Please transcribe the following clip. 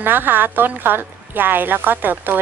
นะคะ ต้นเขาใหญ่แล้วก็เติบโต